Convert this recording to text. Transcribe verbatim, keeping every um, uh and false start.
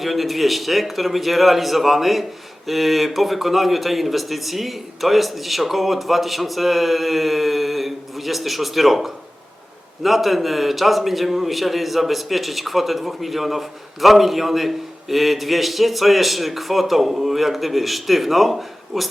Miliony dwieście, który będzie realizowany po wykonaniu tej inwestycji, to jest gdzieś około dwa tysiące dwudziesty szósty rok. Na ten czas będziemy musieli zabezpieczyć kwotę dwóch milionów, dwa miliony dwieście, co jest kwotą jak gdyby sztywną.